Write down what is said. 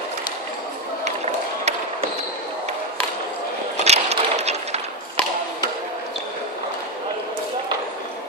(no speech)